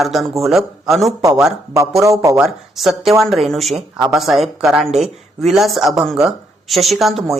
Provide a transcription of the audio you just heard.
Janardan Gholap, Anup Pawar, Bapurao Pawar, Satyavan Renushe, Abasaheb Karande, Vilas Abhang, Shashikant Mohite.